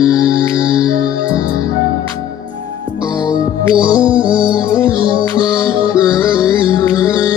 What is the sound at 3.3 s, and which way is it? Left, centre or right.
Music, centre.